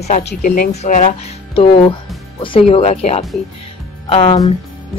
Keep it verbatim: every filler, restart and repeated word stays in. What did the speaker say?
साची के लिंक्स वगैरह, तो उससे ये होगा कि आपकी।